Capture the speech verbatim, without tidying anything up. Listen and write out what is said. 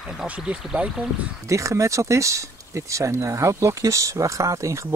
En als je dichterbij komt, dichtgemetseld is. Dit zijn houtblokjes waar gaten in geboord.